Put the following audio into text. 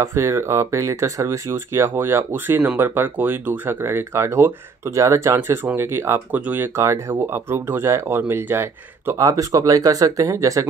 फिर पे later service use किया हो या उसी नंबर पर कोई दूसरा क्रेडिट कार्ड हो, तो ज़्यादा चांसेस होंगे कि आपको जो ये कार्ड है वो अप्रूव्ड हो जाए और मिल जाए। तो आप इसको अप्लाई कर सकते हैं। जैसे कि